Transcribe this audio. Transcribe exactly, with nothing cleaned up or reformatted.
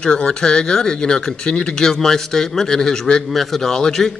Ortega to, you know, continue to give my statement in his rigged methodology.